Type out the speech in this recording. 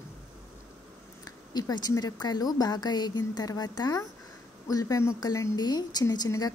ఈ పచ్చిమిరపకాయలు బాగా వేగిన తర్వాత ఉల్లిపాయ ముక్కలండి చిన్న చిన్నగా.